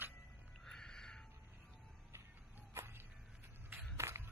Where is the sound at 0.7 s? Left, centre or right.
Centre.